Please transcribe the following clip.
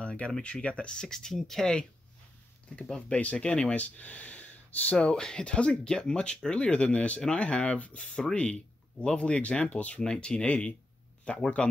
Got to make sure you got that 16K. Think above BASIC. Anyways, so it doesn't get much earlier than this, and I have three lovely examples from 1980 that work on